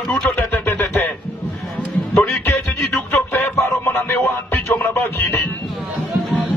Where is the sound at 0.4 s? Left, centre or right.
Left.